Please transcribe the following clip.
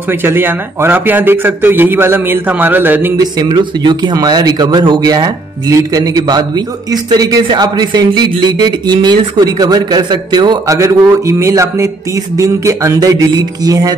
में चले जाना है और आप यहाँ देख सकते हो यही वाला मेल था हमारा लर्निंग विद सिमरुस, जो कि हमारा रिकवर हो गया है डिलीट करने के बाद भी। तो इस तरीके से आप recently deleted emails को रिकवर कर सकते हो अगर वो ईमेल आपने 30 दिन के अंदर डिलीट किए हैं।